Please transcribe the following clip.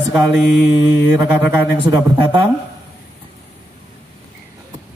Sekali rekan-rekan yang sudah berdatang.